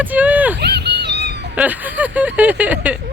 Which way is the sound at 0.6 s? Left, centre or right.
Right.